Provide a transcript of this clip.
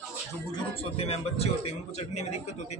जो बुजुर्ग होते हैं मैम, बच्चे होते हैं, उनको चढ़ने में दिक्कत होती है।